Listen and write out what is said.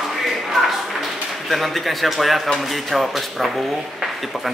Kita nantikan siapa yang akan menjadi cawapres Prabowo di pekan.